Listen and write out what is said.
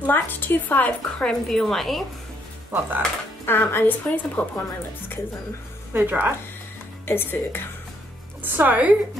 Light 25 Creme Brulee. Love that. I'm just putting some Paw Paw on my lips because they're dry as fuck. So,